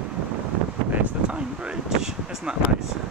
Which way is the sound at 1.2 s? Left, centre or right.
Centre.